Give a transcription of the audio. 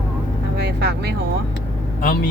เอาไปฝากแม่หอ เอามี